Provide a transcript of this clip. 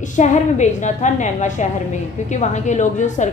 शहर में भेजना था, नैनवा शहर में, क्योंकि वहाँ के लोग जो।